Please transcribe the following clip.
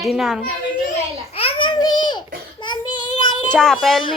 दिनानु चहा प्यायला.